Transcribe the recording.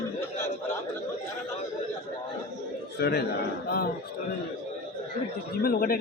స్టోరేజా? Storage. Gmail ఒకటే.